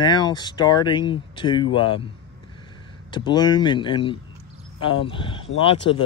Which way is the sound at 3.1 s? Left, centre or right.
Centre.